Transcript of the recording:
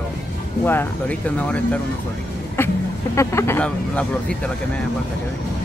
Wow. Solito es mejor estar uno solito. La florcita la que me hace falta que venga.